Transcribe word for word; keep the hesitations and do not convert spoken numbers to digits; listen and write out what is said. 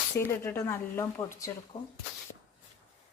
മിക്സിയിലിട്ടിട്ട് നല്ലോണം പൊടിച്ചെടുക്കും.